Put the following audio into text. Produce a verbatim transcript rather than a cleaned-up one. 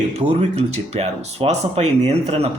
పూర్వీకులు చెప్పారు. శ్వాసపై నియంత్రణ.